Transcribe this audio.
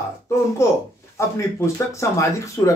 तो उनको अपनी पुस्तक सामाजिक सुरक्षा।